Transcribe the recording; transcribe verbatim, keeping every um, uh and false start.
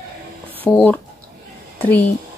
Four, three.